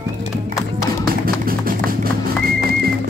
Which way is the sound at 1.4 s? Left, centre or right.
Right.